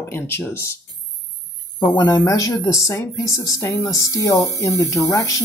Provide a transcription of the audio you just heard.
inches. But when I measured the same piece of stainless steel in the direction